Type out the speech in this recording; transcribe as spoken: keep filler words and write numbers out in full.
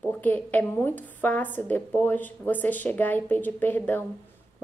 Porque é muito fácil depois você chegar e pedir perdão.